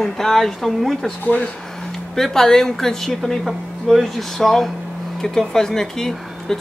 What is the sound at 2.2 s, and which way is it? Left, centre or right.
Speech, centre.